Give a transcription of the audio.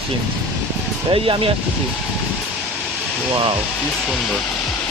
এই যে আমি আসতেছি। ওয়াও, কি সুন্দর।